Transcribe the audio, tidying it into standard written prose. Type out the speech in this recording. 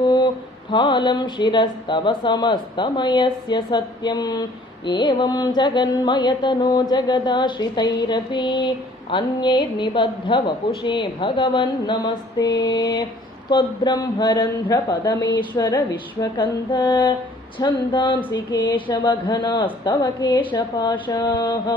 फालं शिरस्तव समस्तमयस्य सत्यम्। एवं जगन्मयतनो जगदाश्रितैरपि अन्यैर्निबद्धवपुषे भगवन्नमस्ते। त्वद्ब्रह्मरन्ध्रपदमीश्वर विश्वकन्द छन्दांसि केशवघनास्तव केशपाशाः।